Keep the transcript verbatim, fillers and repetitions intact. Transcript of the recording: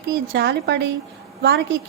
జాలిపడి వారికి.